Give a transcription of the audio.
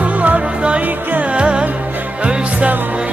Yollardayken ölsem.